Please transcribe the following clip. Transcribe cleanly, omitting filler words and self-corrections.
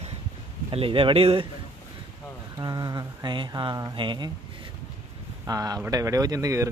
അല്ല, ഇതെവിടെ ഇത്? ആ ഏ ആ ഏ ആ അവിടെ എവിടെയോ ചെന്ന് കയറി.